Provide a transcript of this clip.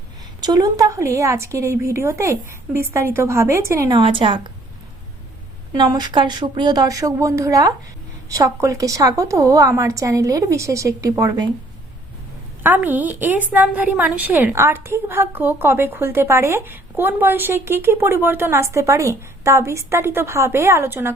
চলুন তাহলে আজকের এই ভিডিওতে বিস্তারিতভাবে জেনে নেওয়া যাক। নমস্কার সুপ্রিয় দর্শক বন্ধুরা, সকলকে স্বাগত আমার চ্যানেলের বিশেষ একটি পর্বে। আমি এস নামধারী মানুষের আর্থিক ভাগ্য কবে খুলতে পারে, কোন বয়সে কি কি পরিবর্তন আসতে পারে তা বিস্তারিতভাবে আলোচনা।